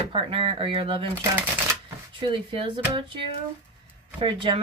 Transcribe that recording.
partner or your love interest truly feels about you for Gemini.